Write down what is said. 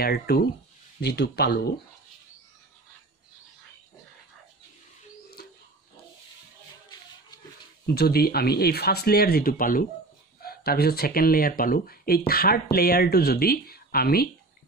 লেয়াৰটো যিটো পালোঁ, যদি আমি এই ফাৰ্ষ্ট লেয়াৰ যিটো পালোঁ, তাৰপিছত ছেকেণ্ড লেয়াৰ পালোঁ, এই থাৰ্ড লেয়াৰটো যদি আমি